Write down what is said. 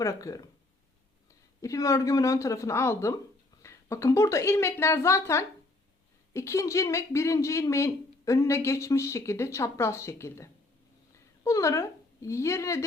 Bırakıyorum. İpimi örgümün ön tarafına aldım. Bakın burada ilmekler zaten ikinci ilmek birinci ilmeğin önüne geçmiş şekilde, çapraz şekilde. Bunları yerine